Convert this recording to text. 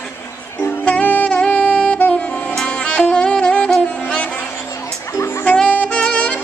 (no speech)